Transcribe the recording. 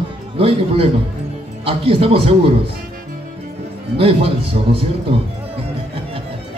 No hay ningún problema. Aquí estamos seguros. No es falso, ¿no es cierto?